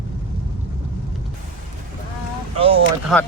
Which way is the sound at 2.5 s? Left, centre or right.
Centre.